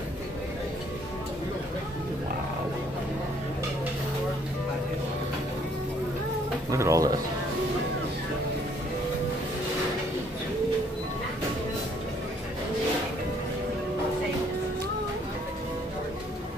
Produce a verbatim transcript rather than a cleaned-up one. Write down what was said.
Wow. Look at all this.